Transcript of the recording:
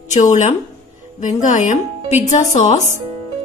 சோளம், வெங்காயம், pizza sauce.